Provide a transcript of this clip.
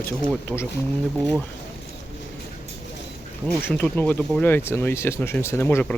Цього от тоже, по-моєму, не було. Ну, в общем, тут нове додається, но, естественно, що він все не може.